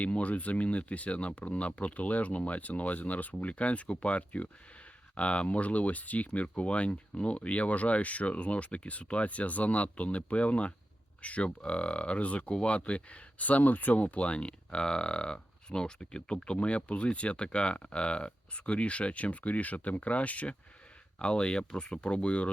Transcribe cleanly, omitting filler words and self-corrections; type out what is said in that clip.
Можуть замінитися на протилежну, мається на увазі на республіканську партію. А можливо, з цих міркувань, ну, я вважаю, що, знову ж таки, ситуація занадто непевна, щоб ризикувати саме в цьому плані. Знову ж таки, тобто моя позиція така: скоріше, чим скоріше, тим краще. Але я просто пробую.